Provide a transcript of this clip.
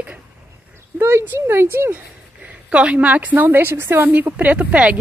Doidinho, doidinho. Corre, Max, não deixa que o seu amigo preto pegue.